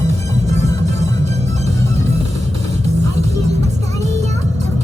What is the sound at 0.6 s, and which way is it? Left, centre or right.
Music, centre.